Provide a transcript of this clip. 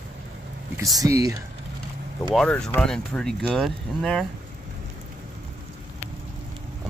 You can see the water is running pretty good in there. I